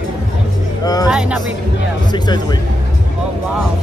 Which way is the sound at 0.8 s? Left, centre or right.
Centre.